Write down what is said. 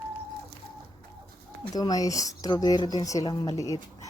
Ito may strawberry din silang maliit.